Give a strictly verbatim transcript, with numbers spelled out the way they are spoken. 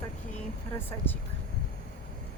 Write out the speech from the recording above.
Taki resecik.